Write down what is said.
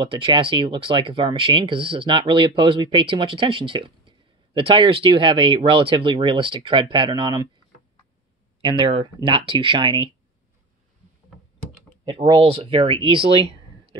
What the chassis looks like of our machine, because this is not really a pose we pay too much attention to. The tires do have a relatively realistic tread pattern on them, and they're not too shiny. It rolls very easily.